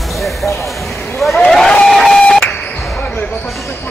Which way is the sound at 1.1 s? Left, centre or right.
Centre.